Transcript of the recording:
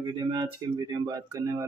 Video में आज के वीडियो में बात करने वाले।